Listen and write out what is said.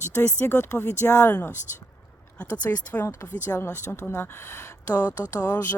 To jest jego odpowiedzialność. A to, co jest twoją odpowiedzialnością, to to, że